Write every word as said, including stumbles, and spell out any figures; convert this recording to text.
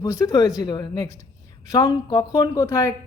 উপস্থিত হয়েছিল। Next, song কখন কোথায়?